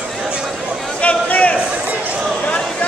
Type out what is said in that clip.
Go, Chris!